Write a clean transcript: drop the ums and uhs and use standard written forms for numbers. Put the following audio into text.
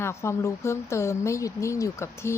หาความรู้เพิ่มเติม ไม่หยุดนิ่งอยู่กับที่